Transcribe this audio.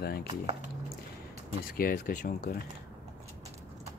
कि इसकी आइज़ का शौक करें।